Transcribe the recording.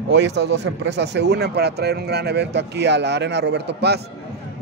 Hoy estas dos empresas se unen para traer un gran evento aquí a la Arena Roberto Paz.